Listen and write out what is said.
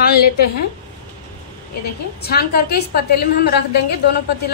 छान लेते हैं। ये देखिए, छान करके इस पतीले में हम रख देंगे। दोनों पतीला।